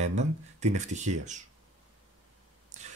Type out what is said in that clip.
Έναν την ευτυχία σου.